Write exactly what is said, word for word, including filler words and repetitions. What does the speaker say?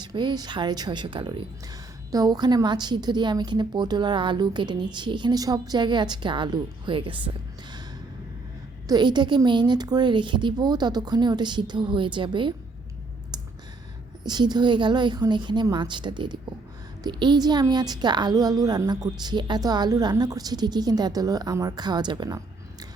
আসবে সাড়ে ছয়শো ক্যালোরি। তো ওখানে মাছ সিদ্ধ দিয়ে আমি এখানে পটল আর আলু কেটে নিচ্ছি। এখানে সব জায়গায় আজকে আলু হয়ে গেছে। তো এটাকে মেরিনেট করে রেখে দিব, ততক্ষণে ওটা সিদ্ধ হয়ে যাবে। সিদ্ধ হয়ে গেল, এখন এখানে মাছটা দিয়ে দিব। তো এই যে আমি আজকে আলু আলু রান্না করছি, এত আলু রান্না করছি ঠিকই, কিন্তু এত আলু আমার খাওয়া যাবে না।